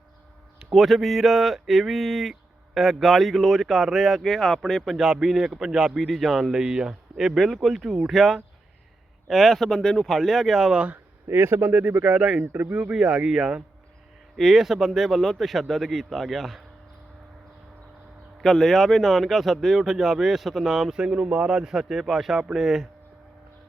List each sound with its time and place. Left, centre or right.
0.7 s a man's voice: centre
4.9 s a man's voice: centre
10.7 s speech: right
11.3 s speech: right
11.7 s speech: right
12.1 s a man's voice: centre
12.4 s speech: right
12.6 s speech: right
13.3 s a man's voice: centre
18.4 s a man's voice: centre
20.9 s a man's voice: centre